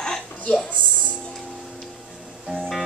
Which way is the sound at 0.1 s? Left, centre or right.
Centre.